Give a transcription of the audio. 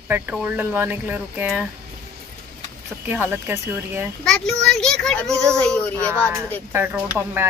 Petrol डलवाने के लिए रुके हैं। सबकी हालत कैसी हो रही है? अभी तो सही हो रही है, बाद में देखते हैं। पेट्रोल पंप में।